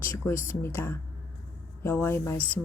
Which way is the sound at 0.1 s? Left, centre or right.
Centre.